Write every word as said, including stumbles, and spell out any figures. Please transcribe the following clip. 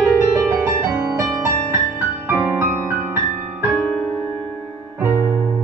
(no speech)